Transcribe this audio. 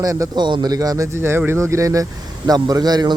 എന്റെ തോന്നൽ. കാരണം വെച്ചാൽ ഞാൻ എവിടെ നോക്കിയിട്ട് അതിന്റെ നമ്പറും കാര്യങ്ങളും.